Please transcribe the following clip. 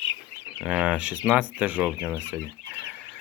16 жовтня на сьогодні.